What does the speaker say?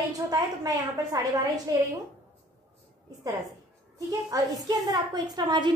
Inch होता है, तो मैं यहाँ पर 12.5 इंच ले रही हूँ इस तरह से, ठीक है। और इसके अंदर आपको एक्स्ट्रा मार्जिन।